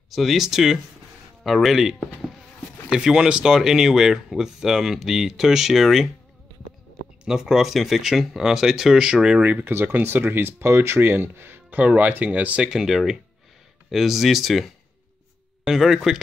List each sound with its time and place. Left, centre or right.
0.1 s speech: centre
7.2 s speech: centre
7.6 s speech: centre
9.0 s speech: right
9.4 s speech: right
10.2 s speech: right
12.0 s speech: right
12.6 s speech: centre